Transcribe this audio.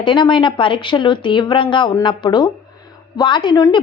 కఠినమైన పరీక్షలు తీవ్రంగా ఉన్నప్పుడు వాటి నుండి.